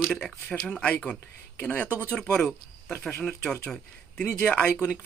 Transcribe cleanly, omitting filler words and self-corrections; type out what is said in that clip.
এক fashion icon, কেন এত বছর পরেও তার ফ্যাশনের চর্চা হয়? তিনি যে আইকনিক।